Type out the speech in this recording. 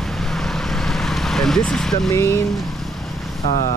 And this is the main